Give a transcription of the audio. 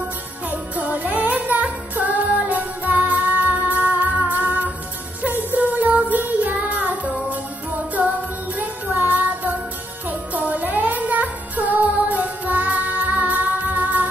Hej, kolenda, kolenda. Trzej królowie jadą, złotą mirę kładą. Hej, kolenda, kolenda.